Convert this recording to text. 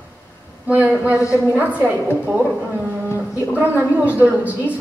Moja determinacja i upór i ogromna miłość do ludzi.